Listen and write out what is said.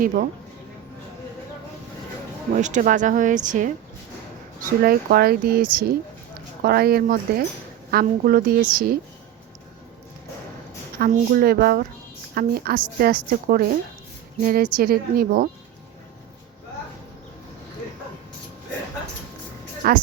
নিব। মরিচটা ভাজা হয়েছে। চুলায় কড়াই দিয়েছি, কড়াইয়ের মধ্যে আমগুলো দিয়েছি। আমগুলো এবার আমি আস্তে আস্তে করে নেড়ে চেড়ে নিব।